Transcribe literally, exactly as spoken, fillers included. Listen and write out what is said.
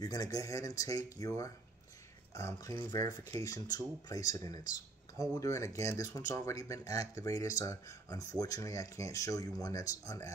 You're gonna go ahead and take your um, cleaning verification tool, place it in its holder, and again, this one's already been activated, so unfortunately I can't show you one that's unactivated.